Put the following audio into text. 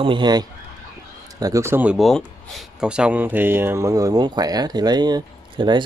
62 là cước số 14. Câu xong thì mọi người muốn khỏe thì lấy.